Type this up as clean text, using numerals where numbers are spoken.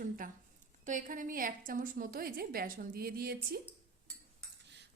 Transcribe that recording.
তো এখানে আমি 1 চামচ মতো এই যে বেসন দিয়ে দিয়েছি।